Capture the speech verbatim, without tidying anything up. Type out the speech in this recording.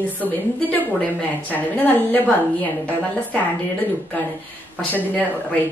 എന്തിന്റെ കൂടെ മാച്ചാണ്. പിന്നെ നല്ല ഭംഗിയാണ് കേട്ടോ, നല്ല സ്റ്റാൻഡേർഡ് ലുക്കാണ്. പക്ഷെ ഇതിന്റെ റേറ്റ്.